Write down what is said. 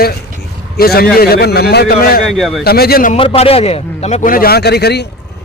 એ સમજીએ છીએ, પણ નંબર તમે જે નંબર પાડ્યા છે, તમે કોઈને જાણ કરી ખરી?